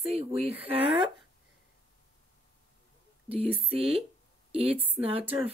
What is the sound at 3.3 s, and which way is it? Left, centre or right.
Speech, right.